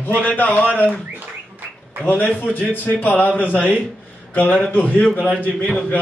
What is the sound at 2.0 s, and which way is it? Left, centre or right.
A man's voice, left.